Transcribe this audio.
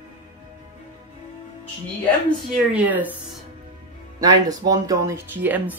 GM Series. Nein, das waren gar nicht GM.